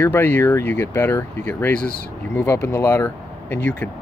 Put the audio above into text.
Year by year, you get better, you get raises, you move up in the ladder, and you could